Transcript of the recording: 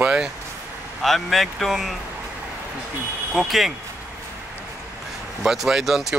Why? I make to cooking. But why don't you